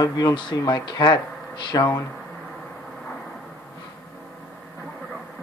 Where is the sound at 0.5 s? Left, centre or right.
Left.